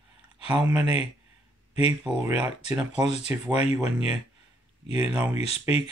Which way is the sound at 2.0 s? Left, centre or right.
Centre.